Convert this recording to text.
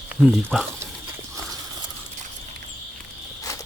นี่ดีกว่า